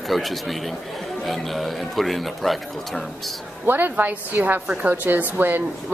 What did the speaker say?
Coaches meeting and put it into practical terms. What advice do you have for coaches when